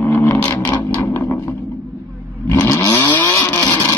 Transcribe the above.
(no speech)